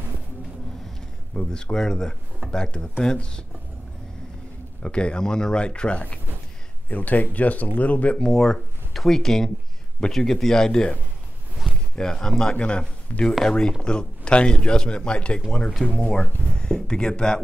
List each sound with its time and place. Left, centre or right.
1.3 s a man's voice: centre
4.8 s a man's voice: centre
6.9 s speech: left
8.3 s a man's voice: centre
12.5 s a man's voice: left